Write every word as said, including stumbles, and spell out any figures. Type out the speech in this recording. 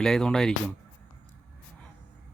ആയതുകൊണ്ടായിരിക്കും.